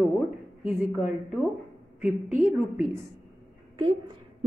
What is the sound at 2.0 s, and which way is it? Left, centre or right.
Speech, centre.